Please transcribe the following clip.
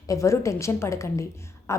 ఎవరూ టెన్షన్ పడకండి. ఆ.